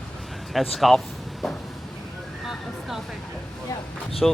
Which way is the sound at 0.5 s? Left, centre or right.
Centre.